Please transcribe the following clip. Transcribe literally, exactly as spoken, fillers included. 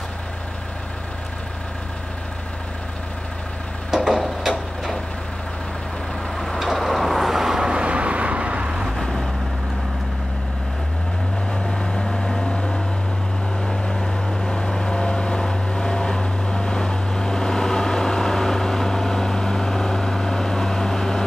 (no speech)